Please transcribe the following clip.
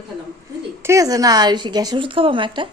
ঠিক আছে না, গ্যাসের ওষুধ খাবো মা একটা।